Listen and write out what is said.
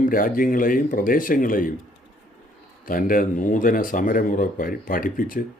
രാജ്യങ്ങളെയും പ്രദേശങ്ങളെയും തന്റെ നൂതന സമരമുറ പഠിപ്പിച്ച്.